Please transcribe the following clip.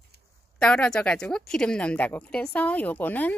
떨어져 가지고 기름 넣는다고. 그래서 요거는